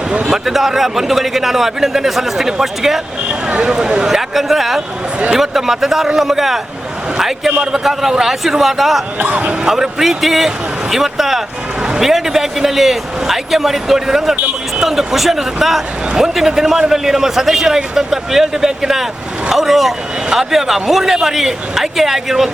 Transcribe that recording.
ಮತದಾರರ ಬಂಧುಗಳಿಗೆ ನಾನು ಅಭಿನಂದನೆ ಸಲ್ಲಿಸ್ತೀನಿ ಫಸ್ಟ್ಗೆ. ಯಾಕಂದ್ರೆ ಇವತ್ತು ಮತದಾರರು ನಮಗೆ ಆಯ್ಕೆ ಮಾಡಬೇಕಾದ್ರೆ ಅವರ ಆಶೀರ್ವಾದ, ಅವರ ಪ್ರೀತಿ. ಇವತ್ತು PLD ಬ್ಯಾಂಕಿನಲ್ಲಿ ಆಯ್ಕೆ ಮಾಡಿದ್ದು ನೋಡಿದ್ರೆ ಅಂದ್ರೆ ನಮಗೆ ಇಷ್ಟೊಂದು ಖುಷಿ ಅನಿಸುತ್ತಾ. ಮುಂದಿನ ದಿನಮಾನದಲ್ಲಿ ನಮ್ಮ ಸದಸ್ಯರಾಗಿರ್ತಂಥ PLD ಬ್ಯಾಂಕಿನ ಅವರು ಮೂರನೇ ಬಾರಿ ಆಯ್ಕೆ ಆಗಿರುವಂಥ.